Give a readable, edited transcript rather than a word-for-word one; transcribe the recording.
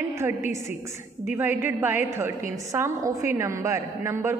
36 divided by 13, sum of a number, number.